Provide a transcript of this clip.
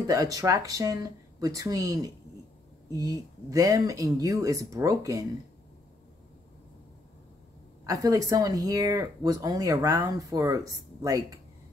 The attraction between them and you is broken. I feel like someone here was only around for like